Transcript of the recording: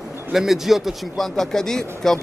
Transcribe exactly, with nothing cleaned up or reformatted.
L'M G ottocentocinquanta H D, che è un